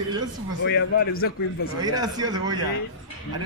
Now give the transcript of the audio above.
Oya, bari uze kwimbaza. Oya, iriya si yose, oya.